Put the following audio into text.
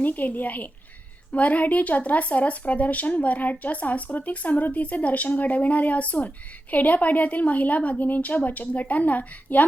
केली आहे. वऱ्हाडी जत्रा सरस प्रदर्शन वऱ्हाडच्या सांस्कृतिक समृद्धीचे दर्शन घडविणारे असून खेड्यापाड्यातील महिला भगिनींच्या बचत गटांना या.